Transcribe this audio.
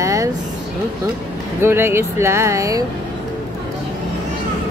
Gulay is life.